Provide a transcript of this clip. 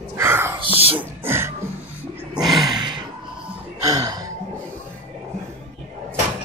Shoot.